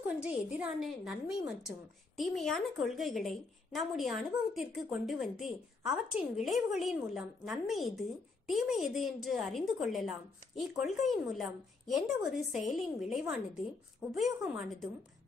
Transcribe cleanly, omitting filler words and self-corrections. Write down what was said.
ஒன்றுக்கொன்று எதிரான நன்மை மற்றும் தீமையான கொள்கைகளை நம்முடைய அனுபவத்திற்கு கொண்டு வந்து அவற்றின் விளைவுகளின் மூலம் நன்மை எது, தீமை எது என்று அறிந்து கொள்ளலாம். இக்கொள்கையின் மூலம் எந்த ஒரு செயலின் விளைவானது உபயோகமானதும்